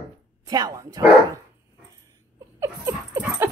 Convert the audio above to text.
Tell him, Tara.